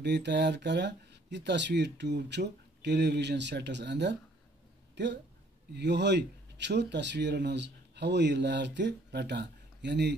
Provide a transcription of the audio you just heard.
بیٚیہِ تیار کران۔ یہِ تصویٖر ٹیوٗب چھُ ٹیلی ویژن سیٹس اندر تہٕ یِہوے چھُ تصویٖرن ہٕنٛز ہوٲیی لہر تہِ رٹان۔ یعنی۔